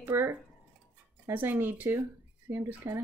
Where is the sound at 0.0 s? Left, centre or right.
Right.